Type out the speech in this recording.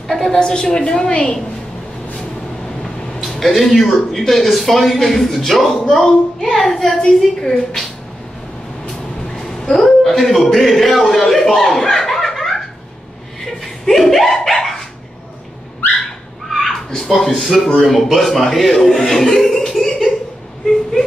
I thought that's what you were doing. And then you think it's funny? You think it's a joke, bro? Yeah, it's LTC crew. Ooh. I can't even bend down without it falling. It's fucking slippery. I'm gonna bust my head open.